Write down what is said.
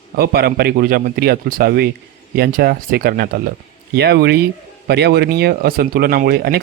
अपारंपरिक ऊर्जा मंत्री अतुल सावे यांच्या हस्ते करण्यात आलं. यावेळी पर्यावरणीय असंतुलनामुळे अनेक.